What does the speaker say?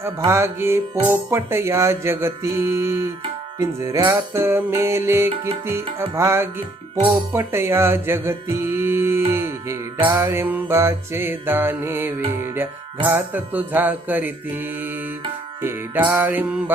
अभागी पोपट या जगती, पिंजऱ्यात मेले किती अभागी पोपट या जगती. हे डाळिंबाचे दाणे वेड्या घात तुझा करीती, हे डाळिंबा.